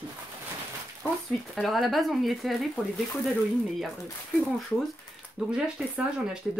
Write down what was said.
Ensuite, alors à la base on y était allé pour les décos d'Halloween, mais il n'y a plus grand chose. Donc j'ai acheté ça, j'en ai acheté